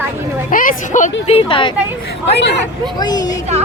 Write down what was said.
হ্যাঁ, সত্যি তাই। ওই।